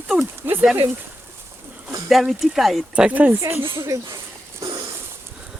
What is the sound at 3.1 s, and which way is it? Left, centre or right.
Speech, right.